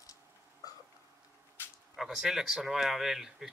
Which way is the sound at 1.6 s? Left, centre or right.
Left.